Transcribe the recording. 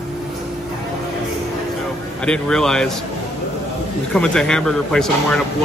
So I didn't realize we was coming to a hamburger place and I'm wearing a